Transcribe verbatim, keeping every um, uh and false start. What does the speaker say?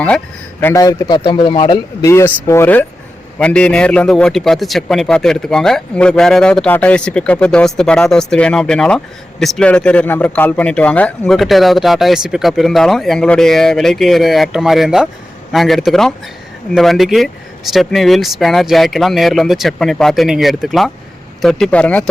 ரெண்டாயிரத்தி பத்தொம்பது model, PS four. வண்டியை நேரில் வந்து ஓட்டி பார்த்து, செக் பண்ணி பார்த்து எடுத்துக்கோங்க. உங்களுக்கு வேறு ஏதாவது டாடா ஏஸ் பிக்கப்பு, தோஸ்து, படா தோஸ்து வேணும் அப்படின்னாலும் டிஸ்பிளேல தெரியிற நம்பருக்கு கால் பண்ணிட்டு வாங்க. உங்ககிட்ட ஏதாவது டாடா ஏஸ் பிக்கப் இருந்தாலும் எங்களுடைய விலைக்கு ஏற்ற மாதிரி இருந்தால் நாங்கள் எடுத்துக்கிறோம். இந்த வண்டிக்கு stepney, wheel spanner, ஜாக்கெல்லாம் நேரில் வந்து செக் பண்ணி பார்த்து நீங்கள் எடுத்துக்கலாம். தொட்டி பாருங்கள்.